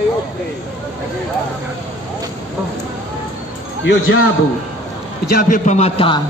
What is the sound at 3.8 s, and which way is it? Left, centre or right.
Speech, left.